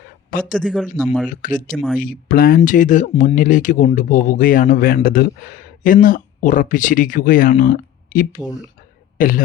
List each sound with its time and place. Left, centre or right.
0.3 s speech: left
0.6 s speech: centre
1.3 s speech: left
1.7 s speech: centre
2.0 s speech: left